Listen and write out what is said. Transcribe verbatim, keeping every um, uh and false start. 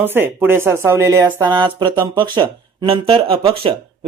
नवसे पुढे सरसावलेले असताना आज प्रथम पक्ष, नंतर अपक्ष.